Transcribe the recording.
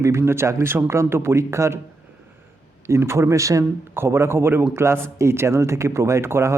বিভিন্ন চাকরি সংক্রান্ত পরীক্ষার ইনফরমেশন, খবরাখবর এবং ক্লাস এই চ্যানেল থেকে প্রোভাইড করা হয়।